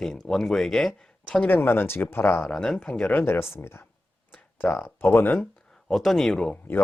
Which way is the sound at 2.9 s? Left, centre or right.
Left.